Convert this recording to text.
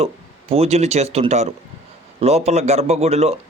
పూజలు చేస్తుంటారు. లోపల గర్భగుడిలో.